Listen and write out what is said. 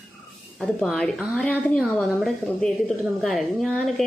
അത് പാടി ആരാധനയാവാം. നമ്മുടെ ഹൃദയത്തിൽ തൊട്ട് നമുക്ക് ആരാധന. ഞാനൊക്കെ.